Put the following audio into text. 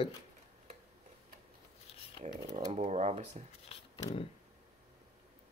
Yeah, Rumble Robertson.